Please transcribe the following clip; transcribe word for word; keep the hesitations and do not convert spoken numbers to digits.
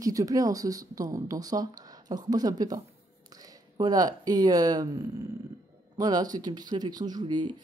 Qui te plaît dans, ce, dans, dans ça, alors que moi ça me plaît pas. Voilà, et euh, voilà, c'est une petite réflexion que je voulais.